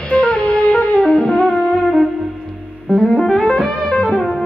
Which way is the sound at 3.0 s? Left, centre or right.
Centre.